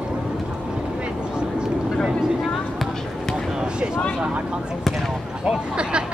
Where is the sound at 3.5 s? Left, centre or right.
Right.